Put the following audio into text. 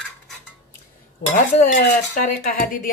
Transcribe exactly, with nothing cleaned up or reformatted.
وهذا الطريقة هذه ديال.